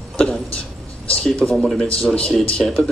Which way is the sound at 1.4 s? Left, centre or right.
Centre.